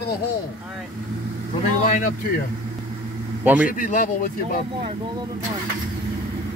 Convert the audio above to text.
The hole. All right. Let me line up to you. I should be level with you about Go a little more. Go a little bit more.